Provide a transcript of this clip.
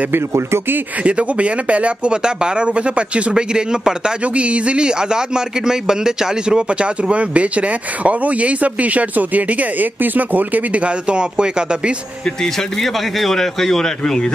है बिल्कुल, क्योंकि ये देखो भैया ने पहले आपको बताया 12 रुपए से 25 रुपए की रेंज में पड़ता है, जो कि इजीली आजाद मार्केट में ही बंदे 40 रुपए 50 रुपए में बेच रहे हैं, और वो यही सब टी शर्ट्स होती है, ठीक है। एक पीस मैं खोल के भी दिखा देता हूँ आपको, एक आधा पीस। ये टी शर्ट भी है, बाकी कई और आइटमें होंगी।